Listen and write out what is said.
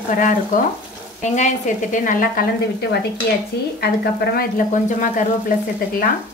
சூப்பராக இருக்கும். வெங்காயம் சேர்த்துட்டு நல்லா கலந்து விட்டு வதக்கியாச்சு. அதுக்கப்புறமா இதில் கொஞ்சமாக கருவேப்பிலை சேர்த்துக்கலாம்.